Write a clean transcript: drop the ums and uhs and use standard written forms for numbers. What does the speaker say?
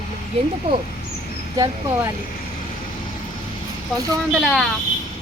ఎందుకు జరుపుకోవాలి? 1900.